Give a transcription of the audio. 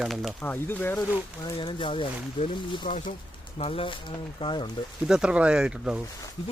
ആണല്ലോ. ഇത് വേറൊരു ഇനം ജാതിയാണ്. ഇതിലും ഈ പ്രാവശ്യം നല്ല കായുണ്ട്. ഇതെത്ര പ്രായമായിട്ടുണ്ടാവും? ഇത്?